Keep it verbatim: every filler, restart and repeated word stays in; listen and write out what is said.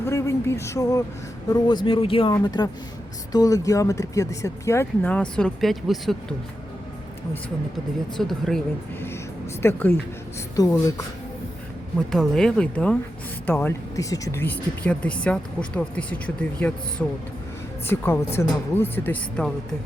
Гривень більшого розміру діаметра. Столик діаметр п'ятдесят п'ять на сорок п'ять висоту. Ось вони по дев'ятсот гривень. Ось такий столик металевий, да? Сталь тисяча двісті п'ятдесят, коштував тисячу дев'ятсот. Цікаво, це на вулиці десь ставити.